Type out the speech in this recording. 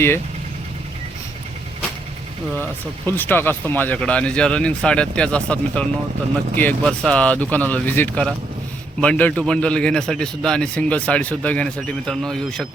आहे. असं फुल स्टॉक असतो माझ्याकडं आणि ज्या रनिंग साड्या त्याच असतात मित्रांनो. तर नक्की एक बार दुकानाला व्हिजिट करा. Bundle to bundle घेण्यासाठी सुद्धा आणि सिंगल साडीसुद्धा घेण्यासाठी मित्रांनो येऊ शकता.